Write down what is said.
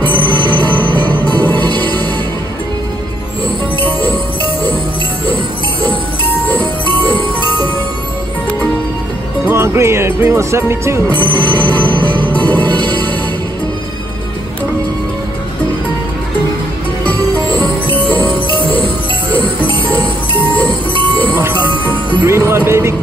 Come on, green, green 172. Come on, green one, baby.